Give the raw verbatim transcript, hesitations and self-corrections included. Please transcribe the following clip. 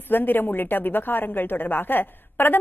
சுதந்திரம் உள்ளிட்ட விவகாரங்கள் தொடர்பாக பிரதமர்.